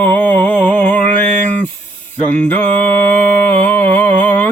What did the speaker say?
Rolling Thunder.